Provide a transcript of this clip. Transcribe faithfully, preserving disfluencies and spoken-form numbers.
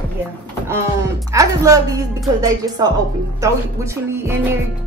Yeah. Um, I just love these because they just so open. You throw what you need in there.